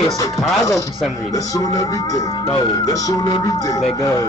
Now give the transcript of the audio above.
In Chicago for some reason. That's on everything. Go. That's on everything. Let go.